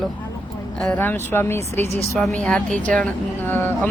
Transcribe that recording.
રામસ્વામી, Shriji Swami, Hathijan.